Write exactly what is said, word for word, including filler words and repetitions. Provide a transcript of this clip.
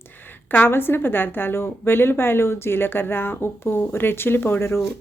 కావలసిన పదార్థాలు: వెల్లుల్లిపాయలు, జీలకర్ర, ఉప్పు, red chilli powder.